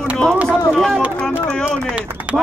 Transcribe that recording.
Vamos a pelear. Somos campeones.